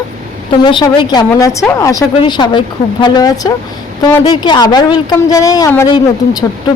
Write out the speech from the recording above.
তোমরা সবাই কেমন আছো? আশা করি সবাই খুব ভালো আছো। তোমাদেরকে আবার welcome জানাই আমার এই নতুন ছোট্ট।